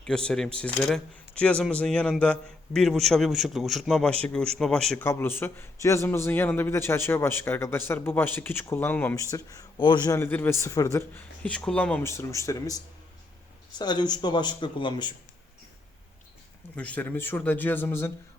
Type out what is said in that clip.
Göstereyim sizlere. Cihazımızın yanında 1.5'a 1.5'luk uçurtma başlık ve uçurtma başlık kablosu. Cihazımızın yanında bir de çerçeve başlık arkadaşlar. Bu başlık hiç kullanılmamıştır. Orijinalidir ve sıfırdır. Hiç kullanmamıştır müşterimiz. Sadece uçurtma başlıkla kullanmış müşterimiz. Şurada cihazımızın